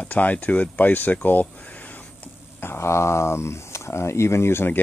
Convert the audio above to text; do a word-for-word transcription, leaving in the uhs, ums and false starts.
Tied to it, bicycle, um, uh, even using a